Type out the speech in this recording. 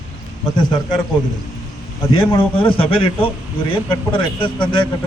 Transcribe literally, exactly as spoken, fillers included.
ಮತ್ತೆ ಸರ್ಕಾರಕ್ಕೆ ಹೋಗಿದೆ. ಅದೇನು ಮಾಡ್ಬೇಕಂದ್ರೆ ಸಭೆಲಿಟ್ಟು ಇವ್ರು ಏನು ಕಟ್ಬಿಟ್ರೆ ಎಕ್ಸಸ್ ಕಂದಾಯ ಕಟ್ಟ.